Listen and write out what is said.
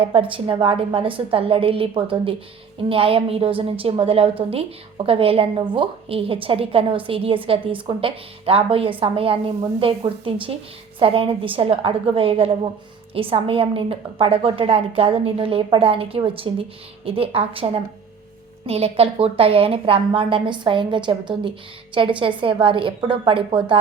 గాయపరిచిన వాడి మనసు తల్లడిల్లిపోతుంది. న్యాయం ఈ రోజు నుంచి మొదలవుతుంది. ఒకవేళ నువ్వు ఈ హెచ్చరికను సీరియస్గా తీసుకుంటే రాబోయే సమయాన్ని ముందే గుర్తించి సరైన దిశలో అడుగు వేయగలవు. ఈ సమయం నిన్ను పడగొట్టడానికి కాదు, నిన్ను లేపడానికి వచ్చింది. ఇదే ఆ క్షణం. నీ లెక్కలు పూర్తయ్యాయని బ్రహ్మాండమే స్వయంగా చెబుతుంది. చెడు చేసేవారు ఎప్పుడూ పడిపోతారు.